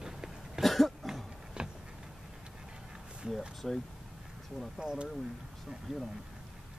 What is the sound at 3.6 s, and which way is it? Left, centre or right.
Speech, centre.